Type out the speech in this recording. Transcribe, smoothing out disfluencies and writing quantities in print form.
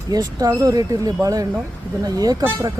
ಎಷ್ಟಾದರೂ ರೇಟ್ ಇರಲಿ ಬಾಳೆಹಣ್ಣು, ಇದನ್ನು ಏಕಪ್ರಕಾರ.